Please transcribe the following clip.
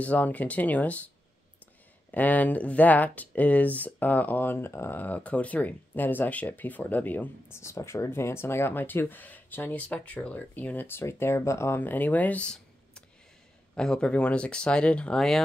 Is on continuous, and that is on code 3. That is actually at P4W. It's a SpectrAlert Advance, and I got my two Chinese SpectrAlert units right there. But anyways, I hope everyone is excited. I am.